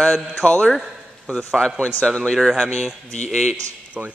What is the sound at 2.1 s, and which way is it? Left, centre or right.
Speech, centre.